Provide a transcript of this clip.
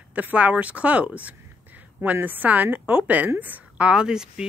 The flowers close. When the sun opens, all these